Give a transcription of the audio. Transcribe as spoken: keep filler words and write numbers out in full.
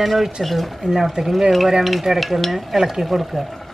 ഞാൻ ഒഴിച്ചത്. എല്ലായിടത്തേക്കും വേവ് വരാൻ വേണ്ടിയിട്ട് ഇടയ്ക്കൊന്ന് ഇളക്കി കൊടുക്കുക.